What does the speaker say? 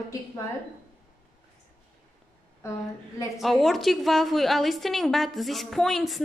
Aortic valve. Left side. Aortic valve we are listening, but these points.